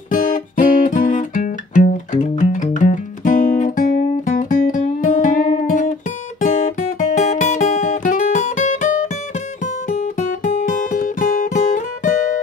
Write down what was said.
(no speech)